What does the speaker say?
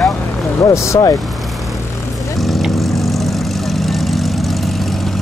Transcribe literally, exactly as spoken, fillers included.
And what a sight.